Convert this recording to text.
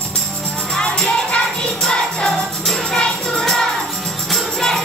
Aprieta, bizcocho, dulce y turrón, dulce.